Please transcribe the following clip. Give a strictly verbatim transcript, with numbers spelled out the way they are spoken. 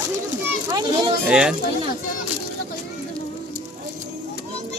Ayan.